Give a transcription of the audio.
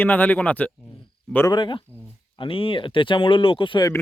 ना झाले कोणाचं, बरोबर आहे का? आणि त्याच्यामुळं लोक सोयाबीन.